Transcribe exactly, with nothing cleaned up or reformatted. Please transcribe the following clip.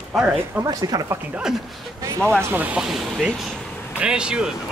All right, I'm actually kind of fucking done. Slow ass motherfucking bitch. And she was.